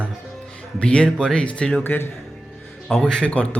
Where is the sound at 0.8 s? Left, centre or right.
Centre.